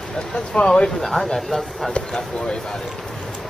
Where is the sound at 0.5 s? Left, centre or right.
Left.